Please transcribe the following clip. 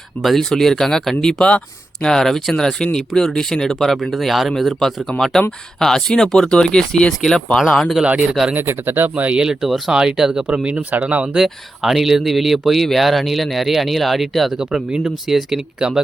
பதில் சொல்லியிருக்காங்க. கண்டிப்பாக ரவிச்சந்திரன் அஸ்வின் இப்படி ஒரு டிசிஷன் எடுப்பார் அப்படின்றது யாரும் எதிர்பார்த்திருக்க மாட்டோம். அஸ்வினை பொறுத்த வரைக்கும் சிஎஸ்கேல பல ஆண்டுகள் ஆடி இருக்காருங்க. கிட்டத்தட்ட 7-8 வருஷம் ஆடிட்டு அதுக்கப்புறம் மீண்டும் சடனாக வந்து அணியிலிருந்து வெளியே போய் வேறு அணியில் நிறைய அணியில் ஆடிட்டு அதுக்கப்புறம் மீண்டும் சிஎஸ்கே கம்பேக்.